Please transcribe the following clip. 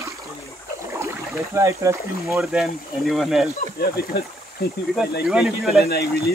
That's why I trust him more than anyone else. Yeah, because like take it even if you and then I release.